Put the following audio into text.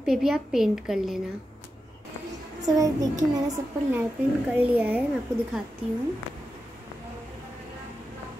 पे भी आप पेंट कर लेना। सो गाइस देखिए मैंने सब पर नेल पेंट कर लिया है, मैं आपको दिखाती हूँ।